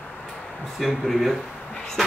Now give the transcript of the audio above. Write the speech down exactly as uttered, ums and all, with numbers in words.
Всем привет. Всем.